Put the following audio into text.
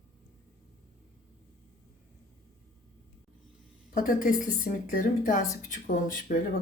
Patatesli simitlerin bir tanesi küçük olmuş böyle.